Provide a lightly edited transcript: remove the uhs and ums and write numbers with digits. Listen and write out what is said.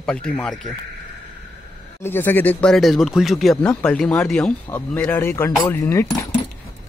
पलटी मार के। जैसा कि देख पा रहे डैशबोर्ड खुल चुकी है अपना, पलटी मार दिया हूँ। अब मेरा रे कंट्रोल यूनिट।